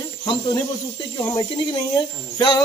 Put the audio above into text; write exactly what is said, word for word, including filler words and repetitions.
हम तो नहीं बोल सकते कि हम मैकेनिक नहीं है। फिलहाल।